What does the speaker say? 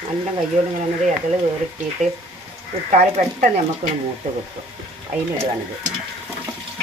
നല്ല കയ്യോണ്ട് ഇങ്ങനെ ഒന്നത് എതൾ വേറിട്ടിട്ട് ഇട്ടാൽ പെട്ടെന്ന് നമുക്കൊന്ന് മൂത്ത് കിട്ടും. അതിനിടുകയാണിത്.